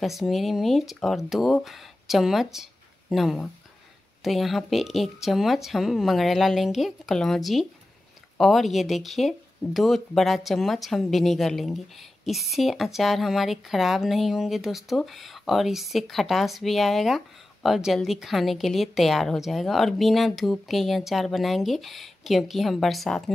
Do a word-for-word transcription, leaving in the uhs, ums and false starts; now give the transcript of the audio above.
कश्मीरी मिर्च और दो चम्मच नमक। तो यहाँ पे एक चम्मच हम मंगरेला लेंगे, कलौंजी, और ये देखिए दो बड़ा चम्मच हम विनेगर लेंगे। इससे अचार हमारे ख़राब नहीं होंगे दोस्तों, और इससे खटास भी आएगा और जल्दी खाने के लिए तैयार हो जाएगा। और बिना धूप के ये अचार बनाएंगे क्योंकि हम बरसात में।